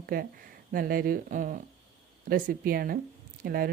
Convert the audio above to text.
ഒക്കെ നല്ലൊരു റെസിപ്പിയാണ്. എല്ലാവരും.